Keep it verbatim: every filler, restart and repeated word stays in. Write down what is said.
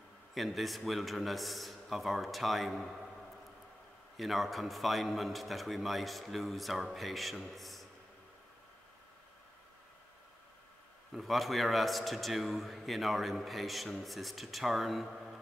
In this wilderness of our time, in our confinement, that we might lose our patience. And what we are asked to do in our impatience is to turn.